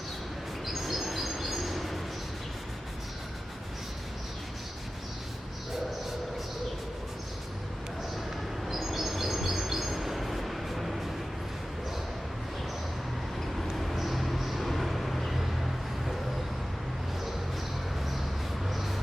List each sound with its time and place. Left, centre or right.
0.6 s bird: centre
8.6 s bird: centre
13.7 s vehicle: centre
18.7 s a sound: centre